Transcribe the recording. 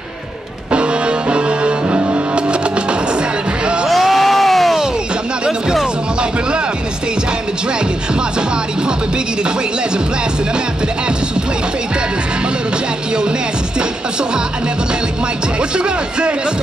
Oh! Let's go. Up and left. In the stage, I am the dragon. Maserati pumping Biggie, the great legend, blasting. I'm after the actress who played Faith Evans. My little Jackie Onassis dick. I'm so high, I never land like Mike Jackson. What you got, Jake? Let's